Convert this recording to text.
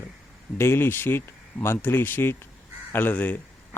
Daily sheet, monthly sheet அல்லது.